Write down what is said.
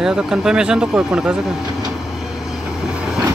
या तो कंफर्मेशन तो कोई कौन कर सके।